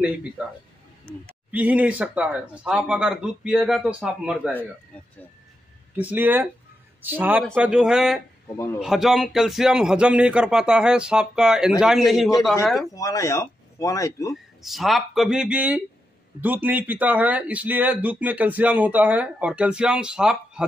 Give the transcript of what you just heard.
नहीं पीता है, पी ही नहीं सकता है। सांप अगर दूध पिएगा तो सांप मर जाएगा। इसलिए सांप का जो है हजम, कैल्शियम हजम नहीं कर पाता है, सांप का एंजाइम नहीं होता है। सांप कभी भी दूध नहीं पीता है, इसलिए दूध में कैल्शियम होता है और कैल्शियम सांप।